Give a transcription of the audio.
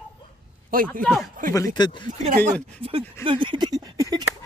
Hoy! Baliktad. Kaya.